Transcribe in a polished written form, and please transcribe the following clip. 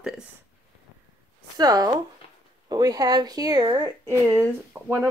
This. So, what we have here is one of